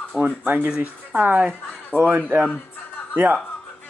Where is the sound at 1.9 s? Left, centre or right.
Right.